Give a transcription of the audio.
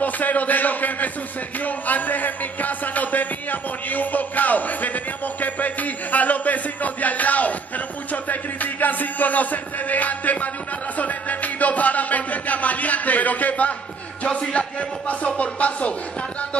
Vocero de lo que me sucedió. Antes en mi casa no teníamos ni un bocado, le teníamos que pedir a los vecinos de al lado. Pero muchos te critican sin conocerte de antes. Más de una razón he tenido para meterte a maleante. Pero qué va, yo sí la llevo paso por paso, narrando.